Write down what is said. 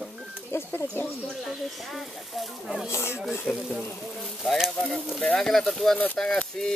Espera que Vaya, verán que las tortugas no están así.